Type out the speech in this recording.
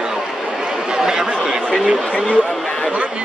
I mean, everything. Can you imagine?